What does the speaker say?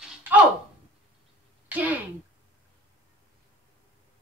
Oh! Dang.